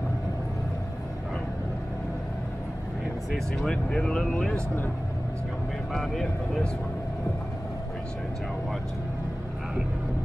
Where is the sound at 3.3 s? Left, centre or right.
Centre.